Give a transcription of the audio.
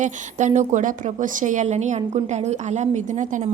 తను కూడా ప్రపోజ్ చేయాలని అనుకుంటాడు. అలా మిథున తన.